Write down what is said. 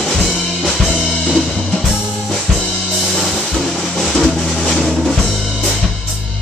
(no speech)